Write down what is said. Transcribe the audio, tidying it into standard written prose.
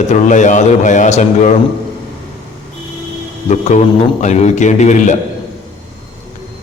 തരത്തിലുള്ള യാതൊരു ഭയാശങ്കകളും ദുഃഖമൊന്നും അനുഭവിക്കേണ്ടി വരില്ല.